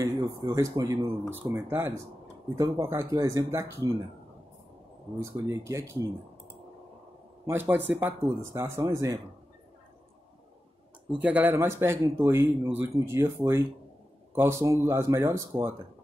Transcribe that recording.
Eu respondi nos comentários, então vou colocar aqui o exemplo da quina. Vou escolher aqui a quina. Mas pode ser para todas, tá? Só um exemplo. O que a galera mais perguntou aí nos últimos dias foi quais são as melhores cotas.